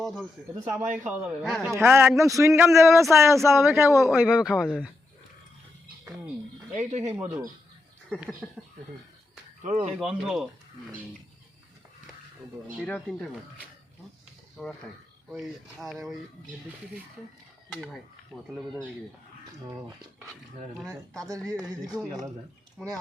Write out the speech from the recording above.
এটা চাবাই খাওয়া যাবে। হ্যাঁ, একদম সুইনগাম যেভাবে চাবাবে খায় ওইভাবে খাওয়া যাবে। এই তো সেই মধু, সেই গন্ধ। এটা তিনটা করে ওরা খায়। ওই আর ওই দেখতে দেখতে দুই ভাই বোতলের ভেতরে রেখে দে। মানে তাদের রিজিকও আলাদা। মানে।